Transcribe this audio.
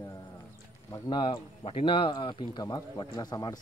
වටිනා පින්කමක්, වටිනා සමහර.